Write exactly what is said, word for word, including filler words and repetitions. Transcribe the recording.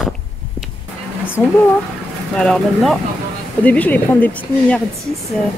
Ils sont beaux, hein. Alors maintenant, au début, je voulais prendre des petites mignardises.